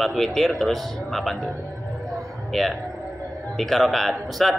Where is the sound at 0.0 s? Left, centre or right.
Centre.